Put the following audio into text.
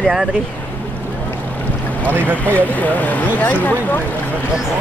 Adrie. Ah, mais ils veulent pas y aller, hein. C'est loin.